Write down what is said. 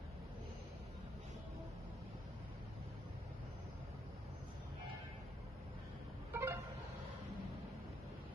(no speech)